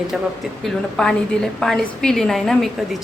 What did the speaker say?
याच्या बाबतीत पिलून पाणी दिले, पाणीच पिली नाही ना मी कधीच.